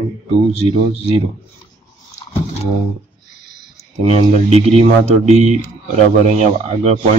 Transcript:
200. તેની અંદર ડિગ્રીમાં તો ડી બરાબર અહીંયા આગળ પોઈન્ટ.